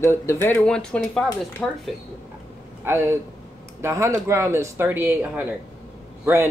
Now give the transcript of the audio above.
The Vaydor 125 is perfect. The 100 gram is 3,800. Brand